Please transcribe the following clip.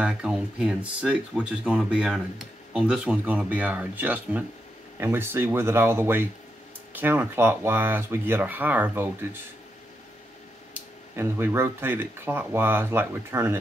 Back on pin 6, which is going to be our, on this one's going to be our adjustment. And we see with it all the way counterclockwise, we get a higher voltage. And as we rotate it clockwise, like we're turning it